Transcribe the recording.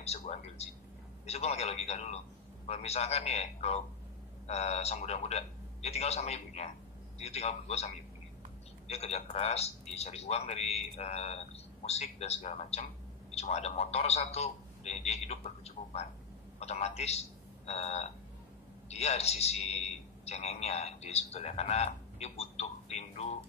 Bisa gue ambil di sini. Bisa gue pakai logika dulu. Kalau misalkan nih, kalau Samudra Muda, dia tinggal sama ibunya, dia tinggal berdua sama ibunya, dia kerja keras, dia cari uang dari musik dan segala macam, dia cuma ada motor satu, dan dia hidup berkecukupan. Otomatis dia ada sisi cengengnya dia sebetulnya, karena dia butuh rindu.